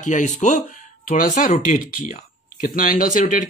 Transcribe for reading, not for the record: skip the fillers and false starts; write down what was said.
किया, इसको थोड़ा सा रोटेट किया। कितना एंगल से रोटेट?